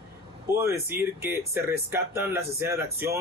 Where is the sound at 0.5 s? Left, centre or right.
Centre.